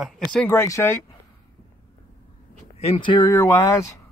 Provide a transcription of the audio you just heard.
It's in great shape, interior wise.